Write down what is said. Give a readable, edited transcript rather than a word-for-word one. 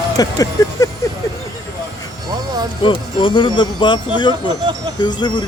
Vallahi Onur'un da bu bartılı yok mu? Hızlı vur.